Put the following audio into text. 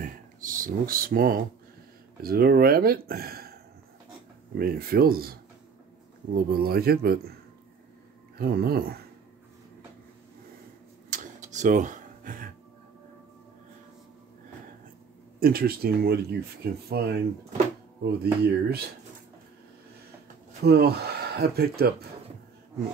It looks small. Is it a rabbit? I mean, it feels a little bit like it, but I don't know. So, interesting what you can find over the years. Well, I picked up